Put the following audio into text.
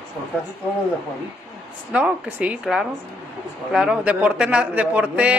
Por casi todo de Juarito. No, que sí, claro. Claro, deporte.